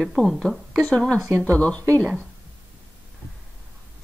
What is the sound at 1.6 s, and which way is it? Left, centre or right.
Speech, centre.